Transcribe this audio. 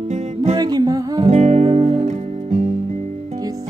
Breaking my heart. You.